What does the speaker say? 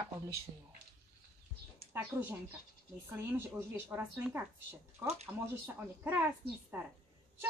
Odlišujú. Tak, Ruženka, myslím, že už vieš o rastlinkách všetko a môžeš sa o ne krásne starať. Čo?